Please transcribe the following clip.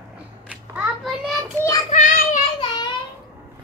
अपने।